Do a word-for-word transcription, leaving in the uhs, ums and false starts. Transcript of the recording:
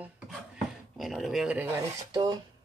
Bueno, le voy a agregar esto.